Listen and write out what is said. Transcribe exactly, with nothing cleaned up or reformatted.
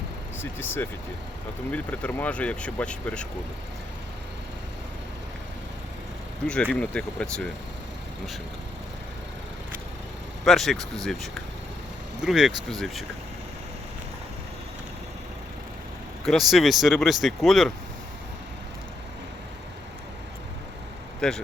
City Safety. Автомобіль притормажує, якщо бачить перешкоду. Дуже рівно, тихо працює машинка. Перший ексклюзивчик. Другий ексклюзивчик. Красивий серебристий колір. Теж.